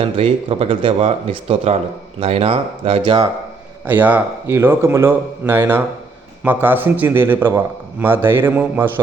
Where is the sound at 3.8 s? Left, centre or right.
Centre.